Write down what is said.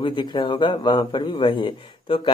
भी दिख रहा होगा वहां पर भी वही है। तो।